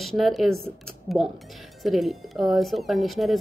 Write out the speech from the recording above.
Conditioner is bomb. So really, so conditioner is.